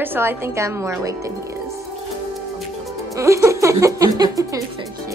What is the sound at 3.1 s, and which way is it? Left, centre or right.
A woman's voice, centre.